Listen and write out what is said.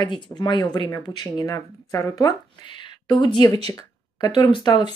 В мое время обучения на второй план, то у девочек, которым стало